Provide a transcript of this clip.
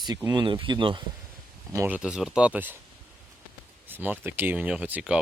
Всі, кому необхідно, можете звертатись. Смак такий у нього цікавий.